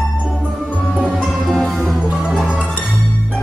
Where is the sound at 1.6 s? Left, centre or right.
Centre.